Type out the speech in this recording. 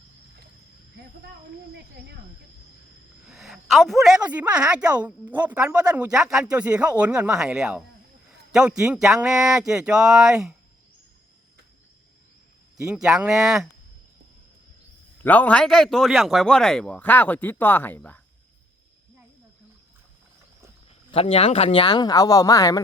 ให้ผู้บ่าวโอนเงินได้เสียแนว เอาผู้ใดเขาสิมาหาเจ้า คบกันบ่ทันฮู้จักกัน เจ้าสิให้เขาโอนเงินมาให้แล้ว เจ้าจริงจังแน่เจ๊จอย จริงจังแน่ เหล้าไหไก่โตเลี้ยงข่อยบ่ได้บ่ ค่าข่อยติดต่อให้บ่ คันหยัง คันหยัง เอาเว้ามาให้มัน